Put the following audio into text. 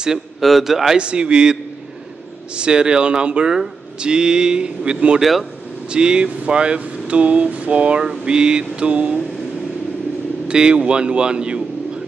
The IC with serial number G with model G524B2T11U.